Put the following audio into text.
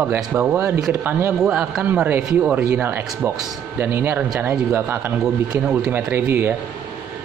Guys, bahwa di kedepannya gue akan mereview original Xbox, dan ini rencananya juga akan gue bikin ultimate review ya.